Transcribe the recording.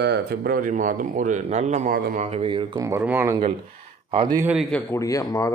பிப்ரவரி மாதம் ஒரு நல்ல மாதமாகவே இருக்கும். வருமானங்கள் அதிகரிக்கக்கூடிய மாதம்.